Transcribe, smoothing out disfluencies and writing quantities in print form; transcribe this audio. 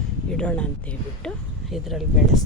ಇಡೋಣ ಅಂತೇಳ್ಬಿಟ್ಟು ಇದರಲ್ಲಿ.